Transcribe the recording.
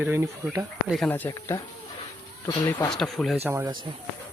বেরোয়নি পুরোটা। আর এখানে আছে একটা। টোটালি 5টা ফুল হয়েছে আমার কাছে।